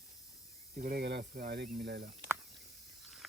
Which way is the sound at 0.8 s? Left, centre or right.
Right.